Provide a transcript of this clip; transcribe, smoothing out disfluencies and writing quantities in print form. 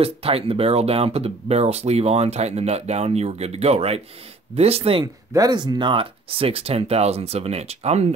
Just tighten the barrel down, put the barrel sleeve on, tighten the nut down, and you were good to go, right? This thing, that is not 6 ten-thousandths of an inch.